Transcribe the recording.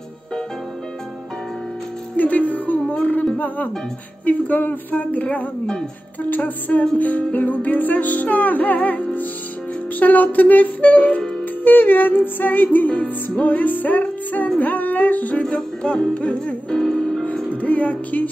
Gdy humor mam i w golfa gram, to czasem lubię zaszaleć. Przelotny flirt i więcej nic, moje serce należy do papy. Gdy jakiś